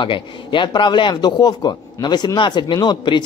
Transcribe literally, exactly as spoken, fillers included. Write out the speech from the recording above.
И отправляем в духовку на восемнадцать минут при